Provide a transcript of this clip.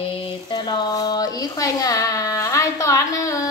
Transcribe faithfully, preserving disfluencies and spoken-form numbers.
แต่รออีควายงาไอตอนเน